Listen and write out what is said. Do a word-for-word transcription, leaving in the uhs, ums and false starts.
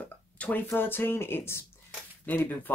twenty thirteen, it's nearly been five.